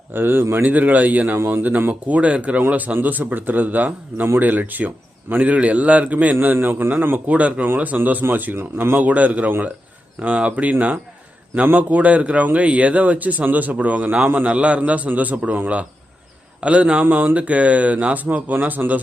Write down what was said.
அது மனிதர்களாகிய நாம் வந்து நம்ம கூட இருக்கிறவங்கள சந்தோஷப்படுத்துறது தான் நம்முடைய லட்சியம். மனிதர்கள் எல்லாருக்குமே என்ன நோக்கம்னா, நம்ம கூட இருக்கிறவங்கள சந்தோஷமாக வச்சுக்கணும். நம்ம கூட இருக்கிறவங்கள அப்படின்னா நம்ம கூட இருக்கிறவங்க எதை வச்சு சந்தோஷப்படுவாங்க? நாம் நல்லா இருந்தால் சந்தோஷப்படுவாங்களா? அல்லது நாம் வந்து நாசமாக போனால் சந்தோஷம்?